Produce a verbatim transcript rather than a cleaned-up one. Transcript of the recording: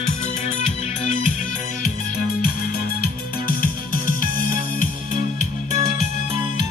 (no speech)